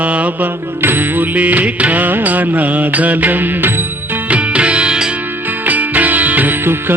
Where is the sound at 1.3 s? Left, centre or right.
Right.